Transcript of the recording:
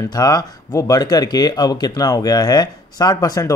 था वो बढ़ कर के अब कितना हो गया है, 60% हो।